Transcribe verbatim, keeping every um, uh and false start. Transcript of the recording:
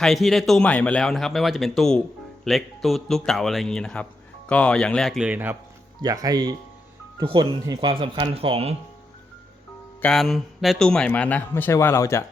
ใครที่ได้ตู้ใหม่มาแล้วนะครับ ไม่ว่าจะเป็นตู้เล็กตู้ลูกเต๋าอะไรอย่างนี้นะครับ ก็อย่างแรกเลยนะครับ อยากให้ ทุกคนเห็นความสำคัญของ การได้ตู้ใหม่มานะ ไม่ใช่ว่าเราจะ